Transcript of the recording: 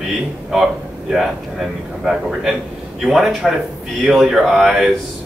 B, oh yeah, and then you come back over. And you want to try to feel your eyes.